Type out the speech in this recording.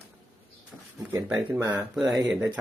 ผมเขียนแปลนขึ้นมาเพื่อให้เห็นได้ชัด